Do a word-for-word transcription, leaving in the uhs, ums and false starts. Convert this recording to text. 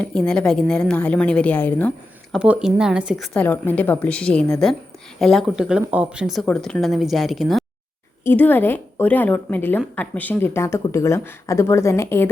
ഇന്നലെ വൈകുന്നേരം നാല് മണി വരെയായിരുന്നു. അപ്പോൾ ഇന്നാണ് sixth allotment publish ചെയ്യുന്നത്. എല്ലാ കുട്ടികളും ഓപ്ഷൻസ് കൊടുത്തിട്ടുണ്ടെന്ന് വിചാരിക്കുന്നു. ഇതുവരെ ഒരു അലോട്ട്മെൻറ്റിലും അഡ്മിഷൻ കിട്ടാത്ത കുട്ടികളും അതുപോലെ തന്നെ ഏത്.